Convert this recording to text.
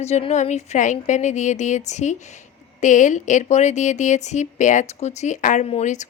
জন্য আমি ফ্রাইং প্যানে দিয়ে দিয়েছি তেল, এরপরে দিয়ে দিয়েছি পেঁয়াজ কুচি আর মরিচ।